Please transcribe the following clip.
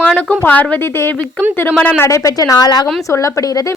பார்வதி தேவிக்கும் திருமணம் நடைபெற்ற நாளாகவும் சொல்லப்படுகிறது.